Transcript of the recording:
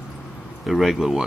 The regular one.